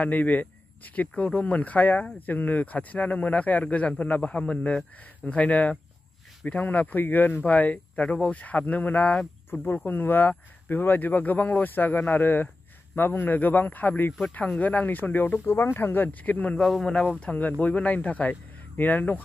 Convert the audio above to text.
नैबे टिकेटखौथ' मोनखाया, जोंनो खाथिनानो मोनाखै आरो गोजानफोरना बाहा मोननो। ओंखायनो बिथांमोना फैगोन। ओमफ्राय दाथ' बाव हाबनो मोना, फुटबलखौ नुवा, बेफोरबायदिबा गोबां लस जागोन। आरो मा बुंनो, गोबां पाब्लिकफोर थांगोन, आंनि सन्देहआवथ' गोबां थांगोन, टिकेट मोनबाबो मोनाबाबो थांगोन, बयबो नायनो थाखाय नेनानै दं।